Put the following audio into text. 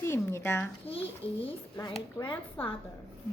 입니다. He is my grandfather.